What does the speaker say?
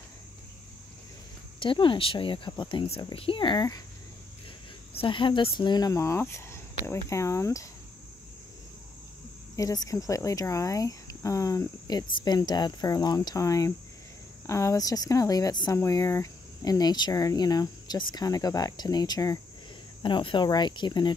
Did want to show you a couple things over here. So I have this Luna moth that we found. It is completely dry. It's been dead for a long time. I was just going to leave it somewhere in nature, you know, just kind of go back to nature. I don't feel right keeping it.